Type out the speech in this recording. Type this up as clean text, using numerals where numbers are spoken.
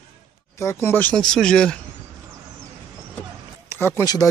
Tá com bastante sujeira. A quantidade.